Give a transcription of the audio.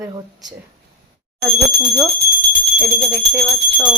হচ্ছে আজকে পুজো। এদিকে দেখতেই পাচ্ছ।